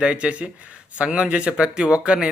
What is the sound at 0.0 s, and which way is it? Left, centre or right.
Speech, right.